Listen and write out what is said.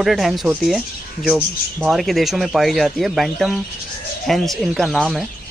Imported hence होती है जो बाहर के देशों में पाई जाती है। बैंटम हैंस इनका नाम है।